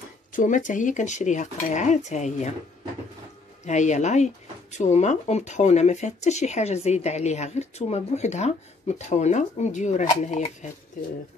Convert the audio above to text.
الثومه حتى هي كنشريها قريعات، ها هي l'ail، تومة ومطحونه، ما فيها حتى شي حاجة زايدة عليها، غير الثومه بوحدها مطحونه ومديوره هنايا في هاد.